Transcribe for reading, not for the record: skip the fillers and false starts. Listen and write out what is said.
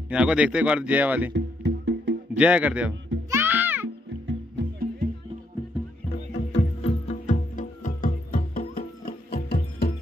यहाँ को देखते एक बार जय वाली जय कर दे अब।